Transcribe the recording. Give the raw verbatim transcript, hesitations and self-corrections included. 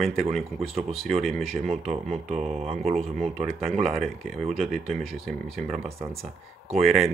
Con, con questo posteriore invece molto, molto angoloso e molto rettangolare, che avevo già detto invece se, mi sembra abbastanza coerente.